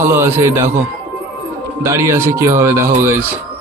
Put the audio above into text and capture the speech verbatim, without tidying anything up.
ভালো আছে। এই দেখো দাঁড়িয়ে আছে কিভাবে, দেখো গাইস।